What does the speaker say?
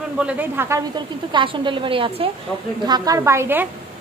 বলে দেই, ঢাকার ভিতর কিন্তু cash on delivery আছে, ঢাকার বাইরে।